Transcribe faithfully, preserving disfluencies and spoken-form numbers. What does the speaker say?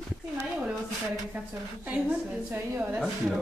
Sì, ma io volevo sapere che cazzo era successo. Cioè, io adesso. Anch'io.